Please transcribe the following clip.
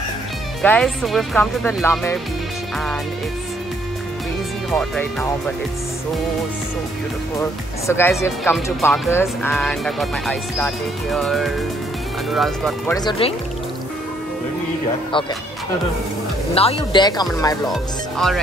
Guys, so we've come to the La Mer beach and it's crazy hot right now, but it's so, so beautiful. So guys, we've come to Parker's and I got my iced latte here. Anurag's got, what is your drink? Let me eat, yeah. Okay. Now you dare come in my vlogs. All right.